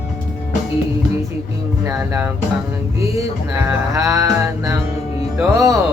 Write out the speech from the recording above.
Iisipin na lang panggitnahan ng ito.